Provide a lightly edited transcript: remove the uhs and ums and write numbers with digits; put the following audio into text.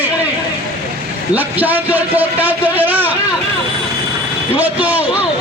ಲಕ್ಷಾಂತರ ಕೋಟ್ಯಾಂತರ ಜನ ಇವತ್ತು.